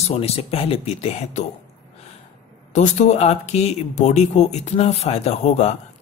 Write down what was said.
सोने से पहले पीते हैं तो दोस्तों आपकी बॉडी को इतना फायदा होगा।